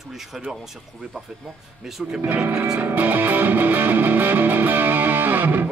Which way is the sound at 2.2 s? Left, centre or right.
Right.